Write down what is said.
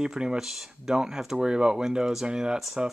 Pretty much don't have to worry about Windows or any of that stuff.